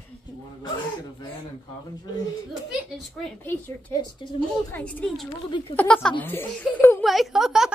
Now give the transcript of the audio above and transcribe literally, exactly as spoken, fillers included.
You want to go look at a van in Coventry? The FitnessGram Pacer test is a multi-stage aerobic capacity test. Oh my god.